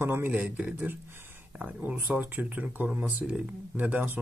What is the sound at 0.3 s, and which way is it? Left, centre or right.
Speech, centre.